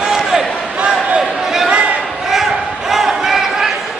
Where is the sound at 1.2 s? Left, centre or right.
Centre.